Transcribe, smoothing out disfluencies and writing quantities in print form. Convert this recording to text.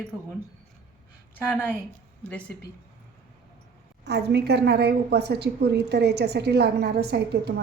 फुगून छान आहे रेसिपी. आज मी करणार आहे उपासाची पुरी, तर याच्यासाठी लागणारं साहित्य तुम्हाला.